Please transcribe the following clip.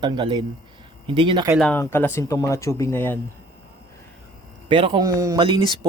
Tanggalin. Hindi nyo na kailangan kalasin tong mga tubing na yan. Pero kung malinis po